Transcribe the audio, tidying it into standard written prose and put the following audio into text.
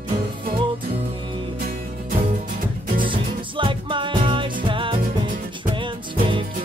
Beautiful to me. It seems like my eyes have been transfigured.